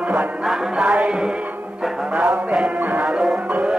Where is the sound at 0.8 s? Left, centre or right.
Right.